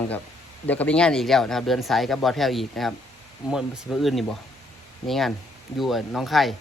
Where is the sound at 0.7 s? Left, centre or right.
Centre.